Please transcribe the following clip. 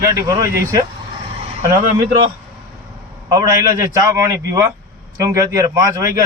ગાડી ભરવાઈ જાય છે. અને હવે મિત્રો, આપણે આવેલા છે ચા પાણી પીવા, કેમ કે અત્યારે 5 વાગ્યા.